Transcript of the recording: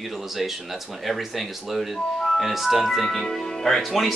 Utilization. That's when everything is loaded and it's done thinking. All right, 20